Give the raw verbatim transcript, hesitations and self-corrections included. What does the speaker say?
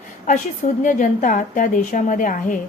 अशी सुज्ञ जनता त्या देशामध्ये आहे.